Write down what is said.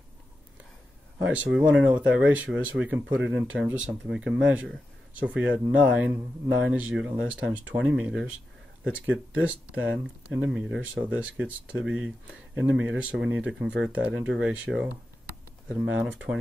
Alright, so we want to know what that ratio is so we can put it in terms of something we can measure. So if we had 9 is unitless times 20 meters. Let's get this then into meters. So this gets to be in the meters, so we need to convert that into ratio, that amount of 20